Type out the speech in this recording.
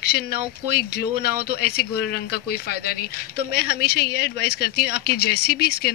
ना हो, कोई ग्लो ना हो, तो ऐसे गोरे रंग का कोई फ़ायदा नहीं। तो मैं हमेशा ये एडवाइस करती हूँ, आपकी जैसी भी स्किन।